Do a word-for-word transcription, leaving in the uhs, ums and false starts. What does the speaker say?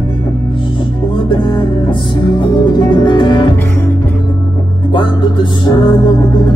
Um abraço quando te chamo.